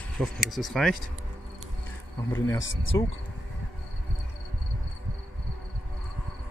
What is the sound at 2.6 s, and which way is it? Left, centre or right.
Speech, left.